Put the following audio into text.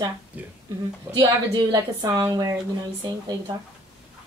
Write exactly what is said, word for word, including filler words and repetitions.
Yeah. Mm-hmm. Do you ever do like a song where, you know, you sing, play guitar?